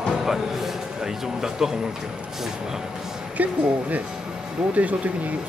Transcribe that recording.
はい、大丈夫だとは思うんですけど。結構ね、ローテーション的に。